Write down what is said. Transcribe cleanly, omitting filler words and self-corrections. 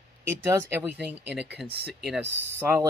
It does everything in a solid.